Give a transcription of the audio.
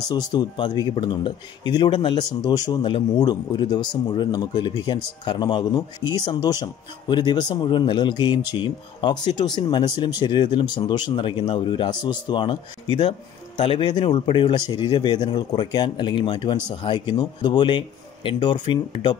രാസവസ്തു ഉത്പാദിപ്പിക്കപ്പെടുന്നുണ്ട്. ഇതിലൂടെ നല്ല സന്തോഷവും നല്ല മൂഡും ഒരു ദിവസം മുഴുവൻ നമുക്ക് ലഭിക്കാൻ കാരണമാകുന്നു. ഈ സന്തോഷം ഒരു ദിവസം മുഴുവൻ നിലനിൽക്കുകയും ചെയ്യും. ഓക്സിറ്റോസിൻ മനസ്സിലും ശരീരത്തിലും സന്തോഷം നിറയ്ക്കുന്ന ഒരു രാസവസ്തുവാണ്. ഇത് തലവേദന ഉൾപ്പെടെയുള്ള ശരീരവേദനകൾ കുറയ്ക്കാൻ അല്ലെങ്കിൽ മാറ്റുവാൻ സഹായിക്കുന്നു. അതുപോലെ എൻഡോർഫിൻ,